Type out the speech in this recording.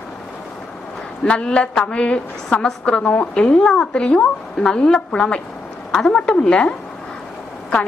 நல்ல தமிழ், சமஸ்கிருதம் எல்லாத்துலேயும் நல்ல புலமை. அது மட்டும் இல்லை,